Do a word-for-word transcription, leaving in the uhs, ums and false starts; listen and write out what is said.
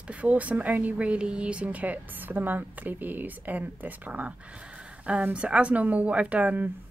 Before, so I'm only really using kits for the monthly views in this planner. Um, so as normal, what I've done